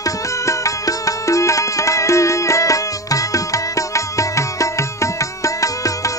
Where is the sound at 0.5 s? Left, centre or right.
Left.